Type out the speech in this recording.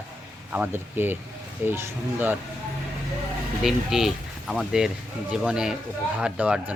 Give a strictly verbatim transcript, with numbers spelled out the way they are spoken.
আমাদেরকে এই সুন্দর দিনটি আমাদের জীবনে উপহার দেওয়ার জন্য।